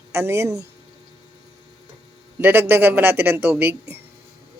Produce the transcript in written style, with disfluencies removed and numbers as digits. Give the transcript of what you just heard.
Ano yan eh. Dadagdagan pa natin ng tubig.